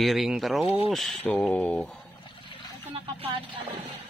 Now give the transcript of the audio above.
Giring terus tuh.